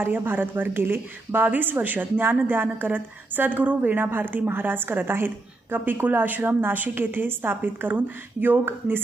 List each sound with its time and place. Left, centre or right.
0.0 s a woman's voice: right